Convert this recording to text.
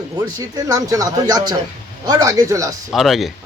গলসিতে নামছে না তো, যাচ্ছে না, আর আগে চলে আসছে। আর আগে।